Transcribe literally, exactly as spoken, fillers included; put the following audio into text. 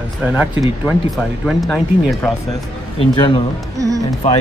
And actually twenty-five, twenty, nineteen year process in general, Mm-hmm. and five.